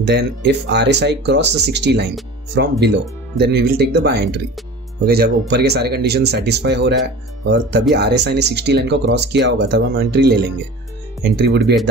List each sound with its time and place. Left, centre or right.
0.0 s speech: right